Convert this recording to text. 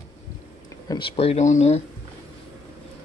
Got it sprayed on there.